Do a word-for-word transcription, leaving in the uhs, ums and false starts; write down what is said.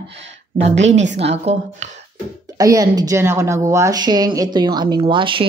Naglinis nga ako. Ayan, dyan ako nag-washing. Ito yung aming washing.